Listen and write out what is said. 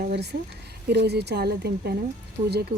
Flowers ఈరోజు చాలా తెంపాను పూజకు.